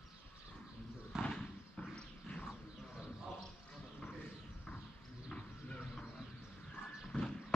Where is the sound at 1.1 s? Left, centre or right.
Centre.